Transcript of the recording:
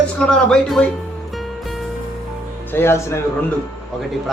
చేసుకున్నారా బయటికి పోయి? చేయాల్సినవి రెండు. ఒకటి.